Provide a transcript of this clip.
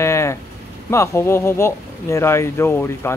まあほぼほぼ狙い通りか。